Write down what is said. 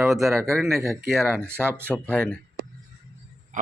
વધારા કરી નાખ્યા ક્યારાને સાફ સફાઈને.